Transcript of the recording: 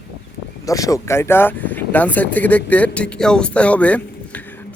দর্শক, গাড়িটা ডান সাইড থেকে দেখতে ঠিক এই অবস্থায় হবে।